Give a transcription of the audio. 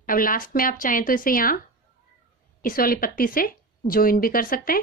अब लास्ट में आप चाहें तो इसे यहाँ इस वाली पत्ती से ज्वाइन भी कर सकते हैं।